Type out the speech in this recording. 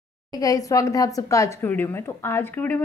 Guys, स्वागत है आप सबका आज के वीडियो में। तो आज के वीडियो में।